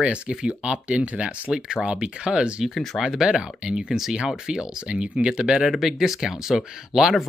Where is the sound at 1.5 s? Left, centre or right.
Centre.